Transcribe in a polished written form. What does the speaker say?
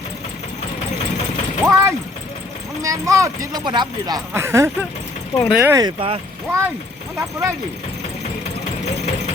ว้าย มันแม่นบ่ ติดแล้วบ่ดับนี่ล่ะ ของแท้เหปะ ว้าย มันดับบ่ได้ดิ